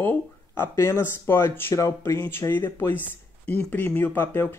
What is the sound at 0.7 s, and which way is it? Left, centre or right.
Speech, left.